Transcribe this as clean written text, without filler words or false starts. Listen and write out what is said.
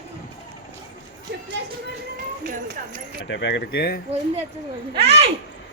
అటే ప్యాకెట్కి.